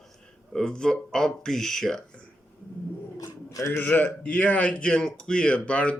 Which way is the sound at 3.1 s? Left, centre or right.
Left.